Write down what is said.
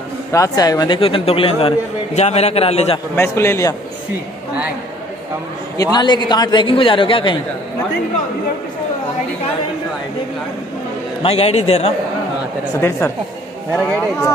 रात से आए हुए हैं, देखो इतने दोगले इंसान हैं। जा मेरा करा ले जा, मैं इसको ले लिया। इतना लेके कहाँ ट्रैकिंग पे जा रहे हो क्या कहीं? My guide is there ना सुधीर सर। मेरा गाइड है।